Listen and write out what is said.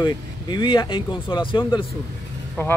Vivía en Consolación del Sur.